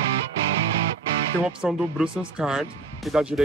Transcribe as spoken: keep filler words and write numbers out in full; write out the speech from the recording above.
Tem uma opção do Brussels Card, que dá direito.